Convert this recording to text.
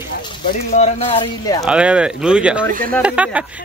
ഇവിടെ ഉള്ളവരെന്നെ അറിയില്ല. അതെ അതെ, ഗ്ലൂവിക്ക. ഉള്ളവർക്ക് തന്നെ അറിയില്ല.